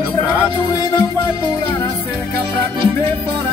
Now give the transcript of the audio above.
Meu prato e não vai pular a cerca pra comer fora.